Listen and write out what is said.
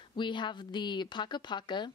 We have the Paka Paka.